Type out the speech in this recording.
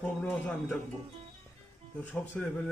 Problem আছে, আমি থাকবো। তো সব ছেলে পেলে।